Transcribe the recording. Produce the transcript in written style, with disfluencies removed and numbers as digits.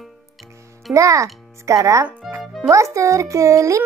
Nah, sekarang monster kelima.